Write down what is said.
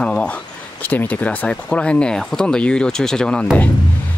様も来てみてください。ここら辺ね、ほとんど有料駐車場なんで。